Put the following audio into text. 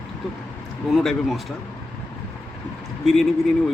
তো অন্য টাইপের মশলা, বিরিয়ানি বিরিয়ানি ওই।